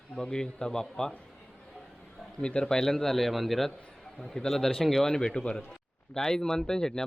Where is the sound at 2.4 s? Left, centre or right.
Centre.